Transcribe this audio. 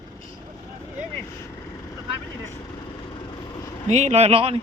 นี่เองนี่ สะพานไปนี่เนี่ย นี่รอยล้อนี่